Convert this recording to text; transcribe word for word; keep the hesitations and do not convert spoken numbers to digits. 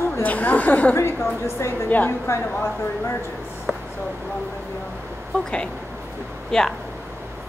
I'm not being critical, I'm just saying that Yeah. new kind of author emerges. So long live the author. Okay. Yeah.